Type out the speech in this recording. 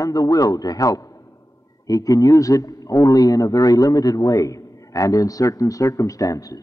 And the will to help. He can use it only in a very limited way and in certain circumstances.